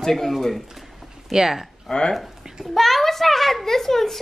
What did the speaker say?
Taking it away. Yeah. All right. But I wish I had this one.